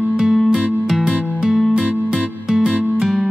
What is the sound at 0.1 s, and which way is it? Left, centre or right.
Music, centre.